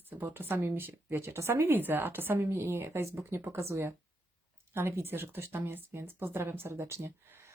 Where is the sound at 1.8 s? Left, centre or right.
Right.